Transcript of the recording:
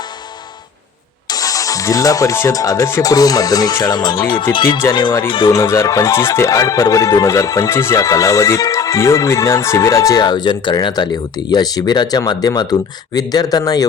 जिल्हा परिषद आदर्श पूर्व माध्यमिक शाळा मांगली येथे 30 जानेवारी 2025 ते 8 फरवरी 2025 या कालावधीत योग विज्ञान शिबिराचे आयोजन करण्यात आले होते. या शिबिराच्या माध्यमातून विद्यार्थ्यांना.